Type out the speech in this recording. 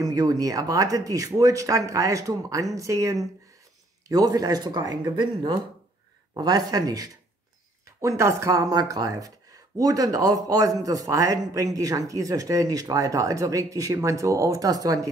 Im Juni erwartet dich Wohlstand, Reichtum, Ansehen, jo, vielleicht sogar ein Gewinn, ne? Man weiß ja nicht. Und das Karma greift. Wut und aufbrausendes Verhalten bringt dich an dieser Stelle nicht weiter. Also regt dich jemand so auf, dass du an die